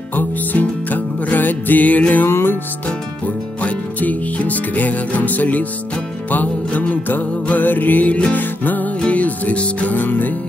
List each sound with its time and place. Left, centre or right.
0.1 s music: left
2.2 s music: left
3.6 s music: left